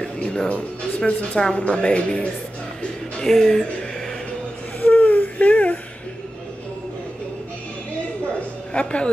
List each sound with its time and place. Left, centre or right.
0.0 s speech: centre
3.3 s speech: centre
4.8 s baby cry: left
8.7 s speech: left